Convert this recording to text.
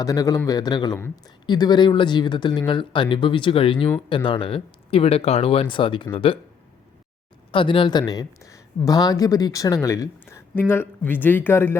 യാതനകളും വേദനകളും ഇതുവരെയുള്ള ജീവിതത്തിൽ നിങ്ങൾ അനുഭവിച്ചു കഴിഞ്ഞു എന്നാണ് ഇവിടെ കാണുവാൻ സാധിക്കുന്നത്. അതിനാൽ തന്നെ ഭാഗ്യപരീക്ഷണങ്ങളിൽ നിങ്ങൾ വിജയിക്കാറില്ല.